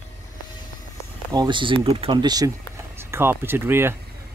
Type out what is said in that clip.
All this is in good condition. It's a carpeted rear.